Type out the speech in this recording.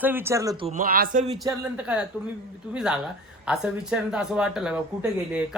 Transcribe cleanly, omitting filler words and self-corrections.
असं विचारलं तू, मग असं विचारलं तर काय, तुम्ही सांगा, असं विचारलं तर असं वाटलं बा कुठे गेले?